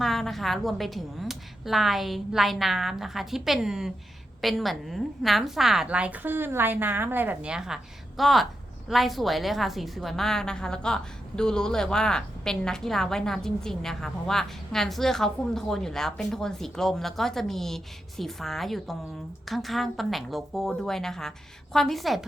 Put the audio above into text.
ากๆนะคะ รวมไปถึงลายน้ำนะคะ ที่เป็นเหมือนน้ำสาดลายคลื่นลายน้ำอะไรแบบนี้ค่ะ ก็ลายสวยเลยค่ะ สีสวยมากนะคะ แล้วก็ดูรู้เลยว่าเป็นนักกีฬาว่ายน้ำจริง ๆนะคะ เพราะว่างานเสื้อเขาคุมโทนอยู่แล้ว เป็นโทนสีกรม แล้วก็จะมีสีฟ้าอยู่ตรงข้างๆตำแหน่งโลโก้ด้วยนะคะ ความพิเศษ